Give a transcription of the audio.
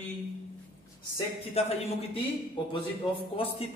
Sec theta kha iem ki ti, opposite of cos theta.